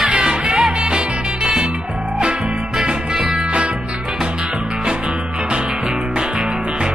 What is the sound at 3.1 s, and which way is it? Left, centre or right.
Music, centre.